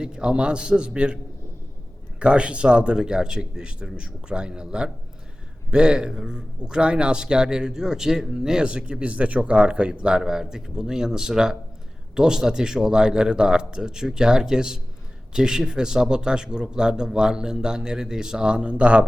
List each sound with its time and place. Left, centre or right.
0.0 s speech: centre